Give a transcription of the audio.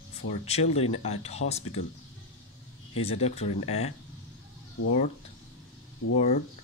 For children at hospital. He's a doctor in a ward.